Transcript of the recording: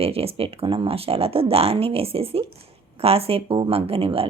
చేసి పెట్టుకున్న మసాలాతో దాన్ని వేసేసి కాసేపు మగ్గనివ్వాలి.